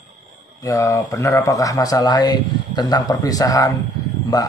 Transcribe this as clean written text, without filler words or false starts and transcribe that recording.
Ya bener, apakah masalahnya tentang perpisahan Mbak.